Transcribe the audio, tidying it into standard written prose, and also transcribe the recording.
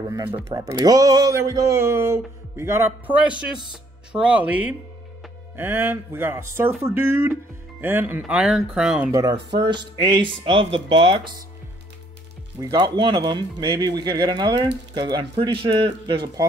Remember properly. Oh, there we go. We got a precious trolley. And we got a surfer dude and an iron crown. But our first ace of the box, we got one of them. Maybe we could get another, because I'm pretty sure there's a